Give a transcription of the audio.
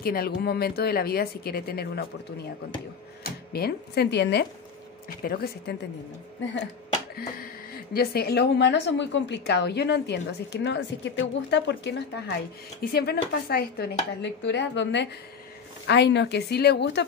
Que en algún momento de la vida sí quiere tener una oportunidad contigo. ¿Bien? ¿Se entiende? Espero que se esté entendiendo. Yo sé, los humanos son muy complicados, yo no entiendo, si es que te gusta, ¿por qué no estás ahí? Y siempre nos pasa esto en estas lecturas donde, ay no, es que sí le gusto,